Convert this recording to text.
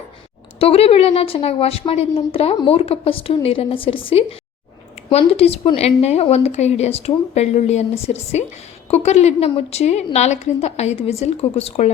ತೊಗರಿಬೇಳೆನ ಚೆನ್ನಾಗಿ ವಾಶ್ ಮಾಡಿದ ನಂತರ 3 ಕಪ್ಪಷ್ಟು ನೀರನ್ನು ಸೇರಿಸಿ, 1 ಟೀ ಸ್ಪೂನ್ ಎಣ್ಣೆ, ಒಂದು ಕೈ ಹಿಡಿಯಷ್ಟು ಬೆಳ್ಳುಳ್ಳಿಯನ್ನು ಸೇರಿಸಿ, ಕುಕ್ಕರ್ ಲಿಡ್ನ ಮುಚ್ಚಿ 4ರಿಂದ 5 ವಿಸಿಲ್ ಕೂಗಿಸ್ಕೊಳ್ಳೋಣ.